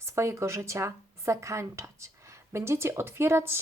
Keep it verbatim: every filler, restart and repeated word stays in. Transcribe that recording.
swojego życia zakańczać. Będziecie otwierać